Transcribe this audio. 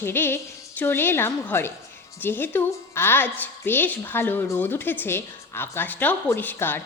সেরে চলে এলাম ঘরে। যেহেতু আজ বেশ ভালো রোদ উঠেছে, আকাশটাও পরিষ্কার।